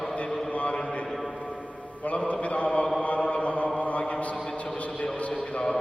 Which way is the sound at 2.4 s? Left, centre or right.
Left.